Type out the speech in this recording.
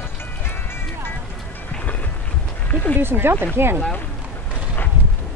He can do some jumping, can't he?